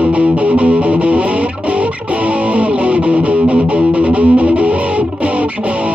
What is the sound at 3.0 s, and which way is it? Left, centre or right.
Music, right.